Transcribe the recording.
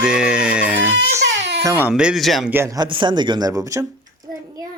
Tamam, vereceğim, gel. Hadi sen de gönder babacığım.